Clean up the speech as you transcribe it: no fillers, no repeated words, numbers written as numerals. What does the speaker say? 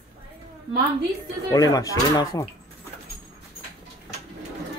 Mom, these scissors Ua li mas siv no xwb.